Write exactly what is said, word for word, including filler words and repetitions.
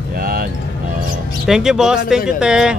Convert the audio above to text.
Yan. Oo. Thank you, boss. Thank you, te.